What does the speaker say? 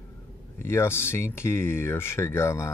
E assim que eu chegar na